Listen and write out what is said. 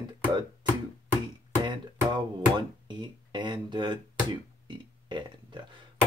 A 2 E and a 1 E and a 2 E and a.